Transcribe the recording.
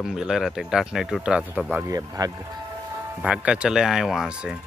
मुझे लग रहा था डांट नहीं टूट रहा था तो भाग कर चले आए वहाँ से।